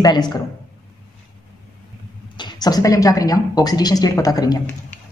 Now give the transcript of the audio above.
Balance करो। सबसे पहले हम क्या करेंगे, हम ऑक्सीडेशन स्टेट पता करेंगे।